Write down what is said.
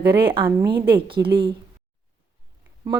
नगरे आम्ही देखिली.